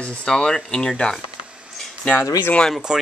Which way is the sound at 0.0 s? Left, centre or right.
Left.